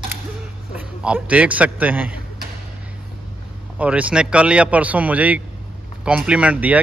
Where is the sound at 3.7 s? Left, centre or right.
Centre.